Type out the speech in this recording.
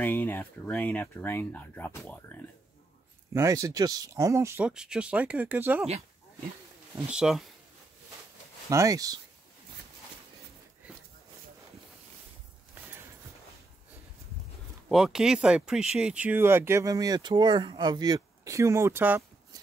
Rain after rain after rain, not a drop of water in it. Nice. It just almost looks just like a Gazelle. Yeah, yeah. And so, nice. Well, Keith, I appreciate you giving me a tour of your Qomotop.